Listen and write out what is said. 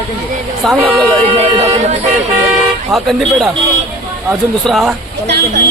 सांग ना आपल्याला एक दाखव ना. हा कंदी पेढा, अजून दुसरा हा.